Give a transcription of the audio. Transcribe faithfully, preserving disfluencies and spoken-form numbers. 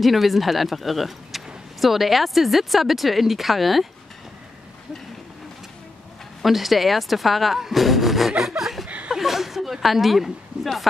Tino, wir sind halt einfach irre. So, der erste Sitzer bitte in die Karre. Und der erste Fahrer an die